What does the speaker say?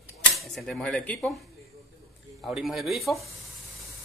Encendemos el equipo. Abrimos el grifo.